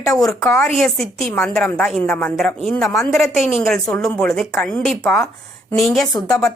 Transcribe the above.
ஒரு காரிய சித்தி மந்திரம் தான் இந்த மந்திரம். இந்த மந்திரத்தை நீங்கள் சொல்லும் பொழுது கண்டிப்பா நீங்க சுத்தபத்தமாக